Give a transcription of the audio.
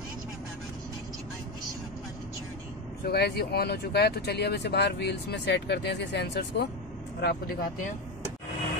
So guys ये on हो चुका है। तो चलिए अब इसे बाहर व्हील्स में सेट करते हैं इसके सेंसर्स को और आपको दिखाते हैं।